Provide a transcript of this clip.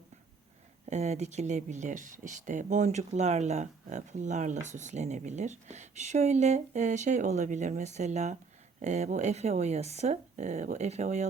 Dikilebilir. İşte boncuklarla, pullarla süslenebilir. Şöyle şey olabilir mesela, bu Efe oyası. Bu Efe oya.